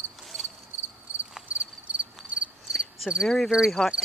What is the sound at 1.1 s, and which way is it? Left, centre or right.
Cricket, right.